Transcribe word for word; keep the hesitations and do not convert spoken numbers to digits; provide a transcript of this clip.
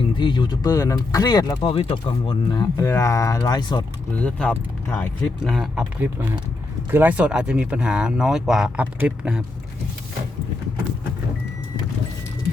สิ่งที่ยูทูบเบอร์นั้นเครียดแล้วก็วิตกกังวลนะฮะเวลาไลฟ์สดหรือทำถ่ายคลิปนะฮะอัพคลิปนะฮะคือไลฟ์สดอาจจะมีปัญหาน้อยกว่าอัพคลิปนะครับ